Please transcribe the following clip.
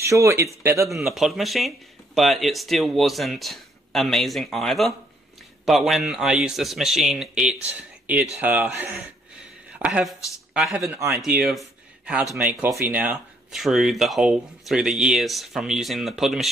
Sure, it's better than the Podmachine, but it still wasn't amazing either. But when I use this machine, I have an idea of how to make coffee now through the years from using the